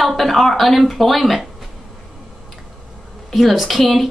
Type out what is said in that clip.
Helping our unemployment. He loves candy.